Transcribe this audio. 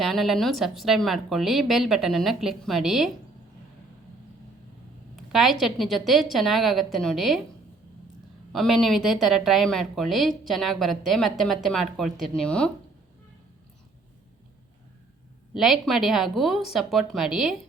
ಚಾನಲನ್ನು ಸಬ್ಸ್ಕ್ರೈಬ್ ಮಾಡಿಕೊಳ್ಳಿ, bell ಬಟನನ್ನು click ಮಾಡಿ. ಕಾಯಿ ಚಟ್ನಿ ಜೊತೆ ಚೆನ್ನಾಗಾಗತ್ತೆ ನೋಡಿ. ಒಮ್ಮೆ ನೀವು ಇದೇ ಥರ ಟ್ರೈ ಮಾಡ್ಕೊಳ್ಳಿ, ಚೆನ್ನಾಗಿ ಬರುತ್ತೆ. ಮತ್ತೆ ಮತ್ತೆ ಮಾಡ್ಕೊಳ್ತೀರಿ ನೀವು. ಲೈಕ್ ಮಾಡಿ ಹಾಗೂ ಸಪೋರ್ಟ್ ಮಾಡಿ.